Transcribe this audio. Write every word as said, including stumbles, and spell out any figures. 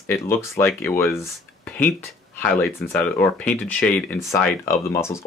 It looks like it was paint highlights inside of, or painted shade inside of the muscles.